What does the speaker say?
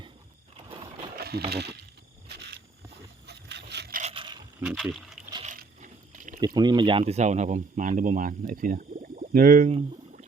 นี่ครับผม นี่สิ เดี๋ยวพรุ่งนี้มายามที่เช้านะครับผมมานหรือประมาณ FC นะ หนึ่ง